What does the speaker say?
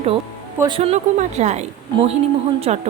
Prasanna Kumar Roy, Mohini Mohan.